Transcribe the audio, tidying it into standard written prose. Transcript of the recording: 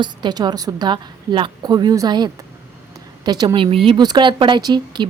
त्याच्यावर सुद्धा लाखो व्ह्यूज आहेत. त्याच्यामुळे मीही बुचकळ्यात पडायची की.